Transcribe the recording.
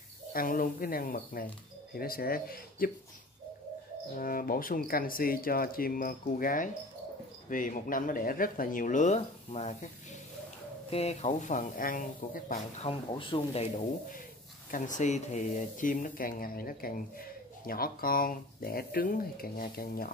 Ăn luôn cái nang mực này thì nó sẽ giúp bổ sung canxi cho chim cu gái. Vì một năm nó đẻ rất là nhiều lứa mà cái khẩu phần ăn của các bạn không bổ sung đầy đủ canxi thì chim nó càng ngày nó càng nhỏ con, đẻ trứng thì càng ngày càng nhỏ.